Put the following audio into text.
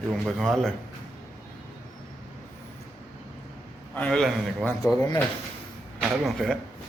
એવું બધું હાલે. આ ઓલા ને વાંધો તો ને સારું છે.